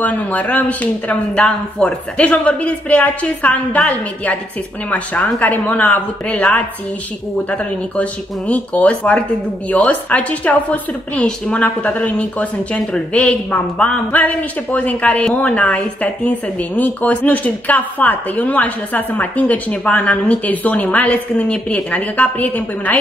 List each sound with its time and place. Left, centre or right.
0.0 s a woman's voice: centre